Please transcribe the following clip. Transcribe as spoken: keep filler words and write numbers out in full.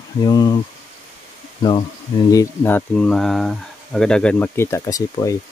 Yung no, hindi natin ma agad-agad makita kasi po ay.